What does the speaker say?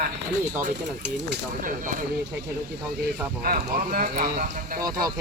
อันนี้ต่อไปเจ้าหลังตีนี่ต่อไปเจ้าหลังต่อไปนี่แค่ลูกที่ทองเกซาผมหมอที่แค่ต่อทอแค